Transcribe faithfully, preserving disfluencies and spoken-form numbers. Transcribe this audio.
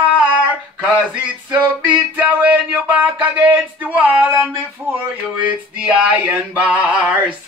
'Cause it's so bitter when you're back against the wall and before you it's the iron bars.